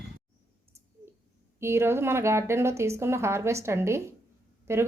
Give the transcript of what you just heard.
ఈరోజు మన గార్డెన్లో తీసుకున్న హార్వెస్ట్ అండి. పెరుగు.